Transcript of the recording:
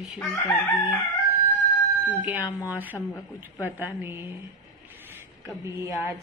शुरू कर दिए क्योंकि यहाँ मौसम का कुछ पता नहीं है, कभी आज।